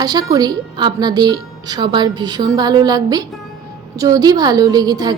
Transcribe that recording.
আশা করি আপনাদের সবার ভীষণ ভালো লাগবে। যদি ভালো লেগে থাকে।